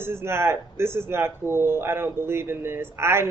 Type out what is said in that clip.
This is not cool. I don't believe in this. I